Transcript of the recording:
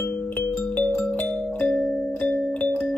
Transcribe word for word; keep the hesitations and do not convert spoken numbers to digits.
(no speech)